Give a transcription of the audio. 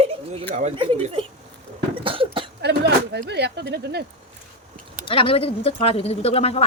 আরে মুই আলু খাইবে একটা দিনের জন্য। আরে আমাদের বাড়িতে জুতো ছড়াছড়ি, কিন্তু জুতোগুলো আমার সব।